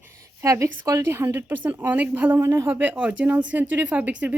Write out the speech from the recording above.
Fabrics quality 100% অনেক ভালো মানের হবে, অরিজিনাল সেঞ্চুরি ফ্যাব্রিক্সের।